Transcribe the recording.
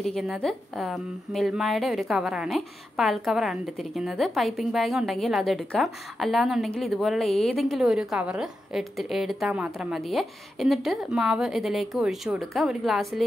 ഇരിക്കുന്നത് മിൽമയുടെ ഒരു കവറാണ്, പാൽ കവറാണ് എടുത്തിരിക്കുന്നത്. പൈപ്പിംഗ് ബാഗ് ഉണ്ടെങ്കിൽ അതെടുക്കാം, അല്ലാന്നുണ്ടെങ്കിൽ ഇതുപോലുള്ള ഏതെങ്കിലും ഒരു കവറ് എടുത്താൽ മാത്രം മതിയേ. എന്നിട്ട് മാവ് ഇതിലേക്ക് ഒഴിച്ചു കൊടുക്കുക. ഒരു ഗ്ലാസ്സിൽ.